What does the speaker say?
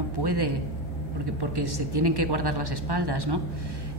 Puede, porque se tienen que guardar las espaldas, ¿no?